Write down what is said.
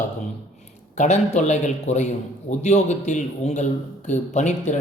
ஆகும். கடன் தொல்லைகள் குறையும். உத்தியோகத்தில் உங்களுக்கு பணித்திறன்.